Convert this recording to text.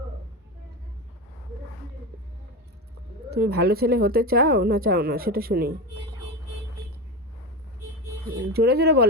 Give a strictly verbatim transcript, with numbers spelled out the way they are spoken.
তুমি ভালো ছেলে হতে চাও না চাও না সেটা শুনি। জোরে জোরে বলো।